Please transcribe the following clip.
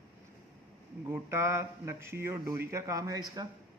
गोटा, नक्शी और डोरी का काम है इसका।